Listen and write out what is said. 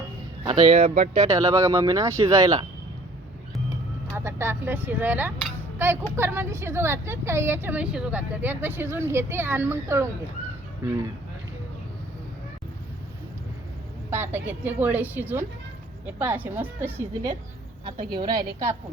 आता हे बट्ट्या ठेवला बघा मम्मी ना शिजायला. आता टाकलं शिजायला. काही कुकरमध्ये शिजू घातलेत, काही याच्यामध्ये शिजू घातलेत. एकदा शिजून घेते आणि मग तळून घेते. पहा, आता घेतले गोळे शिजून. हे पहा, असे मस्त शिजलेत. आता घेऊन राहिले कापून.